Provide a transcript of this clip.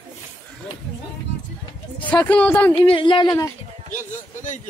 Sakın oradan ilerleme. Gel, nereye gidiyorsun?